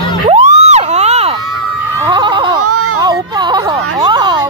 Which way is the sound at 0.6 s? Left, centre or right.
Right.